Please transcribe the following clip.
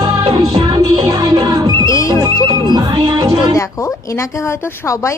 এই হচ্ছে টুইস্ট। তো দেখো, এনাকে হয়তো সবাই